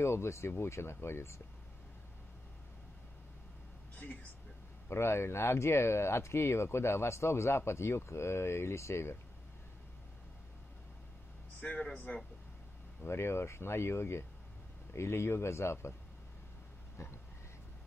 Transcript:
Области Буча находится? Киевская. Правильно. А где от Киева куда? Восток, запад, юг или север? Северо-запад. Врешь, на юге. Или юго-запад.